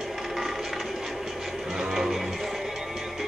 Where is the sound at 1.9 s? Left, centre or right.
Centre.